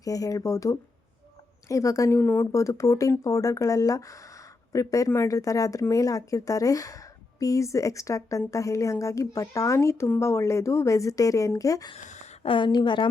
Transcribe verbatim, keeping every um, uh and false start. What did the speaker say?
ಹೇಳ್ಬೋದು. ಇವಾಗ ನೀವು ನೋಡ್ಬೋದು, ಪ್ರೋಟೀನ್ ಪೌಡರ್ಗಳೆಲ್ಲ ಪ್ರಿಪೇರ್ ಮಾಡಿರ್ತಾರೆ, ಅದ್ರ ಮೇಲೆ ಹಾಕಿರ್ತಾರೆ ಪೀಸ್ ಎಕ್ಸ್ಟ್ರಾಕ್ಟ್ ಅಂತ ಹೇಳಿ. ಹಾಗಾಗಿ ಬಟಾಣಿ ತುಂಬ ಒಳ್ಳೆಯದು ವೆಜಿಟೇರಿಯನ್ಗೆ. ನೀವು ಆರಾಮ.